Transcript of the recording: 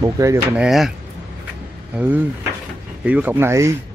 Buộc đây được rồi nè. Ừ, chỉ vô cọng này.